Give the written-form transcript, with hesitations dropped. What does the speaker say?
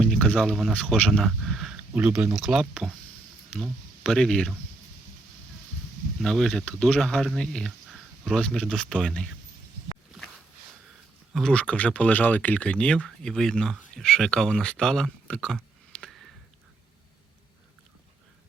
Мені казали, вона схожа на улюблену клаппу. Ну, перевірю. На вигляд дуже гарний і розмір достойний. Грушка вже полежала кілька днів і видно, що яка вона стала така.